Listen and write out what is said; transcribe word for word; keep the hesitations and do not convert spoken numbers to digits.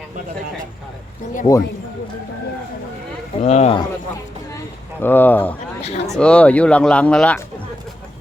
พูน เออ เออ เออ อยู่หลังๆนั่นละ